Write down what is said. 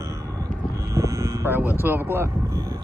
Probably what, 12 o'clock? Yeah.